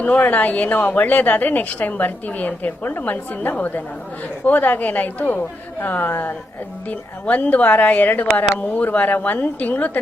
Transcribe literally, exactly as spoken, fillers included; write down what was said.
ನೋಡೋಣ, ಏನೋ ಒಳ್ಳೇದಾದರೆ next time ಬರ್ತೀವಿ ಅಂತ ಹೇಳ್ಕೊಂಡು ಮನಸ್ಸಿಂದ ಹೋದೆ ನಾನು. ಹೋದಾಗ ಏನಾಯಿತು, ದಿನ ಒಂದು ವಾರ, ಎರಡು ವಾರ, ಮೂರು ವಾರ, ಒಂದು ತಿಂಗಳು.